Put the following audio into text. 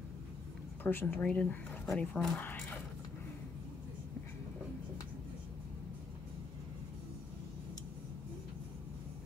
Person's rated, ready for online.